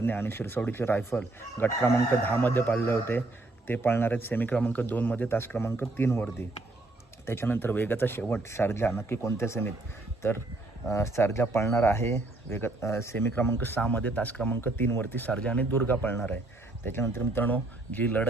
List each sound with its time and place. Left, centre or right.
0.0 s speech: left
7.3 s speech: left
10.8 s speech: left